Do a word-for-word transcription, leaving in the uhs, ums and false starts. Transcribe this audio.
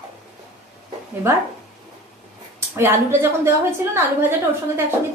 এবার ওই আলুটা যখন দেওয়া হয়েছিল না, আলু ভাজাটা, ওর সঙ্গে তো একসঙ্গে।